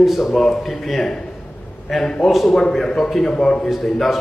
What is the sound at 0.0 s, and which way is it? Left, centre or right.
Speech, centre.